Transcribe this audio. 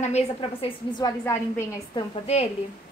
Na mesa pra vocês visualizarem bem a estampa dele.